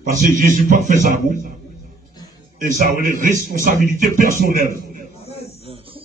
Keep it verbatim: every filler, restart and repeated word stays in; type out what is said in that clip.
Parce que Jésus pas fait ça pour. Et ça est responsabilité personnelle.